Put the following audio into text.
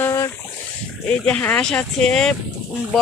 এই যে হাঁস আছে।